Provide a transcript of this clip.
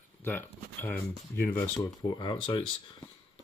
that Universal have brought out. So it's